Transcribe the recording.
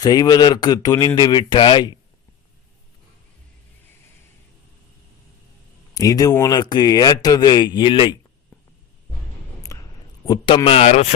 செய்வதற்கு துணிந்து விட்டாய். இது உனக்கு ஏற்றது இல்லை. உத்தம அரச.